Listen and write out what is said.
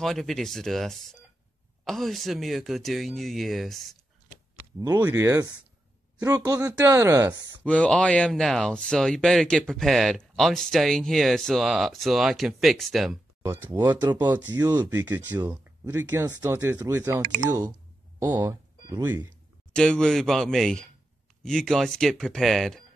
Kind of it is to us. Oh, it's a miracle during New Year's. No, it is. You're golden terrorists. Well, I am now, so you better get prepared. I'm staying here so I can fix them. But what about you, Pikachu? We can't start it without you. Or we. Don't worry about me. You guys get prepared.